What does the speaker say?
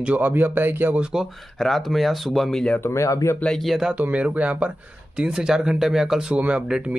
जो अभी अप्लाई किया होगा उसको रात में या सुबह मिल जाएगा। तो मैं अभी अप्लाई किया था तो मेरे को यहाँ पर 3 से 4 घंटे में या कल सुबह में अपडेट मिल।